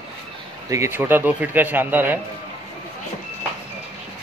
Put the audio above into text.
देखिए छोटा 2 फीट का शानदार है।